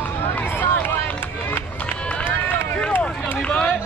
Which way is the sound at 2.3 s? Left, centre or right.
Left.